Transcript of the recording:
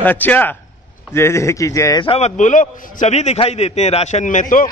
अच्छा, जय जय की जय, ऐसा मत बोलो, सभी दिखाई देते हैं राशन में तो।